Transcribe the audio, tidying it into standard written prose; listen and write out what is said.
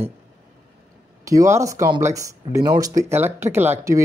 QRS complex denotes the electrical activity.